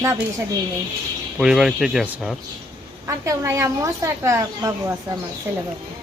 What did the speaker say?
না, বিয়ে শাদী নেই। পরিবারে কে কে আছে আর? আর কেউ নাই, আম্মু আছে, একটা বাবু আছে, আমার ছেলে বাবু।